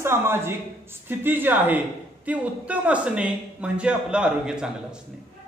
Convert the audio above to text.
सामाजिक स्थिती जी आहे ती उत्तम असणे म्हणजे आपलं आरोग्य चांगलं असणे.